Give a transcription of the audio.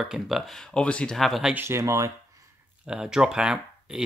But obviously to have a HDMI dropout